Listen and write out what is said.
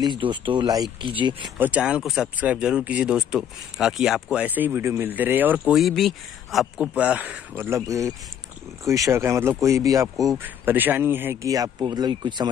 Please दोस्तों like कीजिए और चैनल को सब्सक्राइब जरूर कीजिए दोस्तों, ताकि आपको ऐसे ही वीडियो मिलते रहे। और कोई भी आपको मतलब कोई शक है, मतलब कोई भी आपको परेशानी है कि आपको मतलब कुछ समझ।